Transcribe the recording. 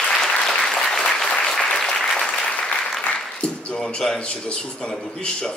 Dołączając się do słów pana burmistrza,